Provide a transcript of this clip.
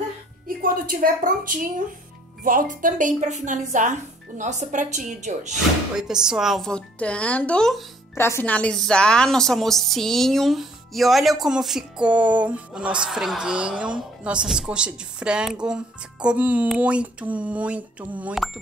E quando tiver prontinho, volto também para finalizar o nosso pratinho de hoje. Oi, pessoal, voltando para finalizar nosso almocinho. E olha como ficou o nosso franguinho, nossas coxas de frango. Ficou muito, muito, muito